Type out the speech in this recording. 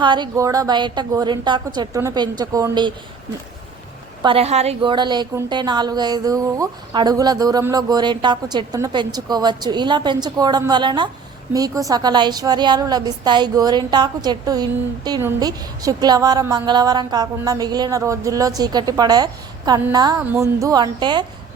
ప్రహరీ గోడ బయట గోరింటాకు చెట్టును పెంచుకోండి. ప్రహరీ గోడ లేకుంటే 4-5 అడుగుల దూరంలో గోరింటాకు చెట్టును పెంచుకోవచ్చు. ఇలా పెంచుకోవడం వలన మీకు సకల ఐశ్వర్యాలు లభిస్తాయి. గోరింటాకు చెట్టు ఇంటి నుండి శుక్రవారం, మంగళవారం కాకుండా మిగిలిన రోజుల్లో చీకటి పడే కన్నా ముందు అంటే.